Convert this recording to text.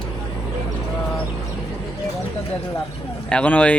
এখন ওই।